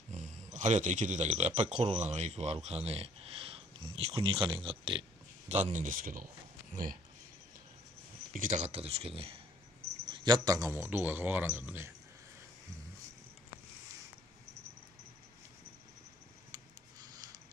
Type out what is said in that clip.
あれやったら行けてたけど、やっぱりコロナの影響があるからね、行くに行かねんかって残念ですけど、ね。行きたかったですけどね。やったんかもどうかわからんけどね。